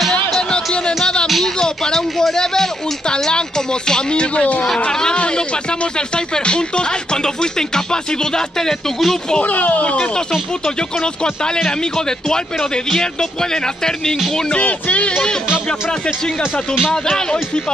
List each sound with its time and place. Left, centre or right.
1.6 s a sound: centre
2.3 s speech: centre
4.1 s speech: left; by 9.2 s centre
9.4 s speech: left
10.6 s speech: left
14.6 s speech: left